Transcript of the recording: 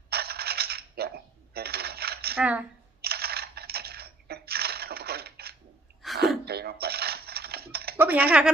เนี่ย ค่ะ โอ้ย หาใจมาไป บ่เป็นหยังค่ะ